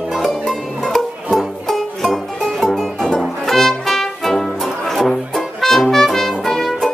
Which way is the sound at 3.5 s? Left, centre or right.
Centre.